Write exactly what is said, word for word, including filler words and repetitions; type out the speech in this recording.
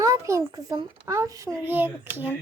Ne yapayım kızım? Al şunu ye bakayım.